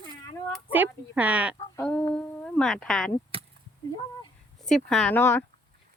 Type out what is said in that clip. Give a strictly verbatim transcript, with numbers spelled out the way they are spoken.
สิบห้าเออมาตรฐาน สิบห้าเนาะ